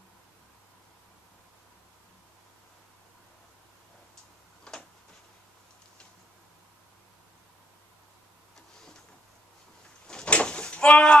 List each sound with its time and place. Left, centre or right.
4.7 s tick-tock: centre
10.0 s door: centre